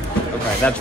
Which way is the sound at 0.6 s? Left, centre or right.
Centre.